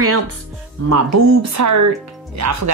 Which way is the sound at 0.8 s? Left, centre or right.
Right.